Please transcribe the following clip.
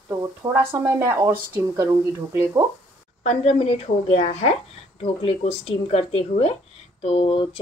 तो थोड़ा समय मैं और स्टीम करूँगी ढोकले को। 15 मिनट हो गया है ढोकले को स्टीम करते हुए। तो।